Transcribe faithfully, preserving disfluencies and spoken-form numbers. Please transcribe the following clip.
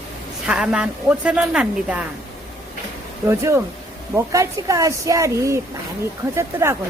사만 오천 원 합니다. 요즘 먹갈치가 씨알이 많이 커졌더라고요.